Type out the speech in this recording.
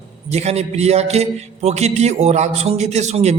যেখানে প্রিয়াকে প্রকৃতি ও রাগসঙ্গীতের সঙ্গে।